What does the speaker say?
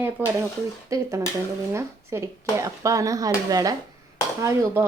പോരെ, നമുക്ക് വിട്ട് കിട്ടണം അതിന്റെ ഉള്ളിൽ നിന്ന് ശരിക്കും. അപ്പോഴാണ് ഹൽവയുടെ ആ രൂപം.